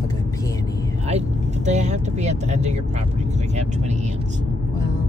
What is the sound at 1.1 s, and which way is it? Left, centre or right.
Vehicle, centre.